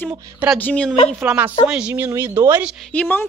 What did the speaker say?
Para diminuir inflamações, diminuir dores e manter.